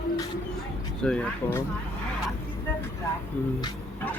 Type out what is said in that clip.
જોઈએ શકો.